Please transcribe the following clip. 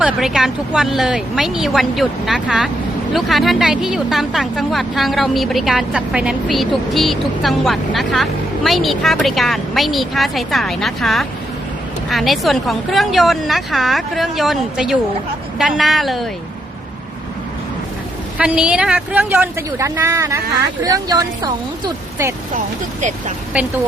ปิดบริการทุกวันเลย ไม่มีวันหยุดนะคะ ลูกค้าท่านใดที่อยู่ตามต่างจังหวัดทางเรามีบริการจัดไฟแนนซ์ฟรีทุกที่ทุกจังหวัดนะคะ ไม่มีค่าบริการไม่มีค่าใช้จ่ายนะคะในส่วนของเครื่องยนต์นะคะ เครื่องยนต์จะอยู่ด้านหน้าเลย คันนี้นะคะ เครื่องยนต์จะอยู่ด้านหน้านะคะ เครื่องยนต์ 2.7 2.7จ้ะ เป็นตัว